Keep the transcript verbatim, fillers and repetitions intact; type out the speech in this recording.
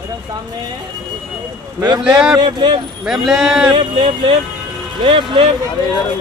Madam सामने। Ma'am left, left, ma'am left, left left left left.